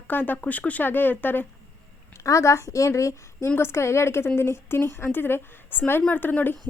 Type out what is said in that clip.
ಅಕ್ಕ ಅಂತ ಖುಷಿ ಖುಷಿಯಾಗೇ ಇರ್ತಾರೆ. ಆಗ ಏನ್ರಿ ನಿಮಗೋಸ್ಕರ ಎಲೆ ಅಡಿಕೆ ತಂದೀನಿ ತಿನ್ನಿ ಅಂತಿದ್ರೆ ಸ್ಮೈಲ್ ಮಾಡ್ತಾರೆ ನೋಡಿ.